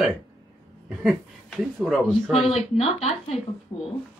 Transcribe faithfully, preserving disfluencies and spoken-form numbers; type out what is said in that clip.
She thought I was crazy. She's probably like, not that type of pool.